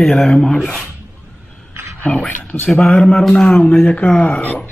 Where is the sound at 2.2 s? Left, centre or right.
Left.